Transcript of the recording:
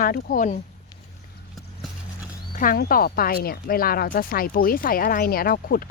ทุกคน ครั้งต่อไปเนี่ย เวลาเราจะใส่ปุ๋ยใส่อะไรเนี่ย เราขุด